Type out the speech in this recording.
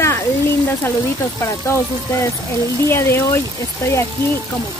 Linda, saluditos para todos ustedes. El día de hoy estoy aquí, como